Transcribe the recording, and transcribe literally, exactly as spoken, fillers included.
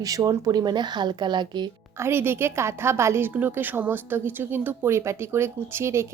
ভীষণ পরিমাণে হালকা লাগে। আর এদিকে কাঁথা বালিশগুলোকে সমস্ত কিছু কিন্তু পরিপাটি করে গুছিয়ে রেখে।